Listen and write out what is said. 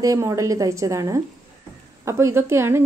അതേ മോഡലിൽ തയ്ച്ചതാണ്. അപ്പോൾ ഇതൊക്കെയാണ്.